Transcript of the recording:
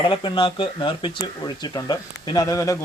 കടലപ്പിണ്ണാക്ക് നേർപ്പിച്ച് ഒഴിച്ചിട്ടുണ്ട്. പിന്നെ അതേപോലെ.